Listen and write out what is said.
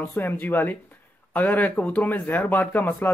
500 mg वाली। अगर कबूतरों में जहरबाद का मसला।